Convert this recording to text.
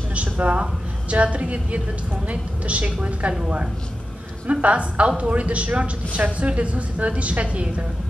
Në SHBA gjatë 30 vjetëve të fundit të shekullit të kaluar. Më pas, autori dëshiron që t'i qartësojë lexuesit edhe diçka tjetër.